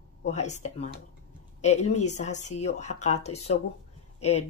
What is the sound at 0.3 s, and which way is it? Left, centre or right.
Speech, left.